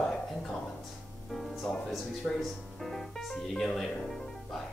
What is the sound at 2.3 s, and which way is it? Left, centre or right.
Speech, centre.